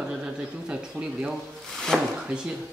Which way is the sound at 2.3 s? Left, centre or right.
Centre.